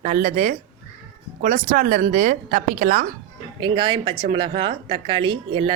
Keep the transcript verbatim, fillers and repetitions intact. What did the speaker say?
நல்லது. கொலஸ்ட்ரால்லேருந்து தப்பிக்கலாம். வெங்காயம், பச்சை மிளகா, தக்காளி எல்லா.